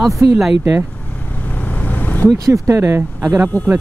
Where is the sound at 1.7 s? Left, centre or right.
Left.